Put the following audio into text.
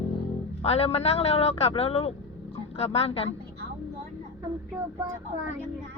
มาเร็วมานั่งเร็วเรากลับแล้วลูก กลับบ้านกัน ทำจูบก่อน